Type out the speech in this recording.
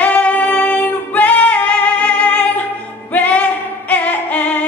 Rain, rain, rain.